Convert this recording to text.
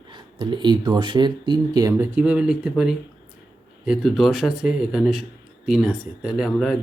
তাহলে এই 10-এর 3কে আমরা কিভাবে লিখতে পারি? যেহেতু 10 আছে, এখানে 3 আছে, তাহলে আমরা